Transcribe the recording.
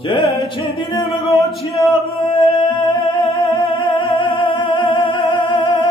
Keçê dînê min got çiya be.